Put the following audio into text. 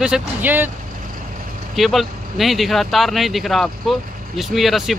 जैसे ये केबल नहीं दिख रहा, तार नहीं दिख रहा आपको, जिसमें ये रस्सी।